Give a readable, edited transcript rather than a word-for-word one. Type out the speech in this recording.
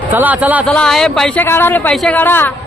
चला चला चला, आहे पैसे काढा रे, पैसे काढा.